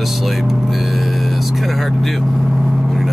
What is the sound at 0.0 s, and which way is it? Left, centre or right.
Vehicle, centre.